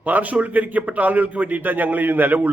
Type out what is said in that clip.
പാർശ്വവൽക്കരിക്കപ്പെട്ട ആളുകൾക്ക് വേണ്ടിയിട്ടാണ് ഞങ്ങൾ ഈ നിലകൊള്ളുന്നത്.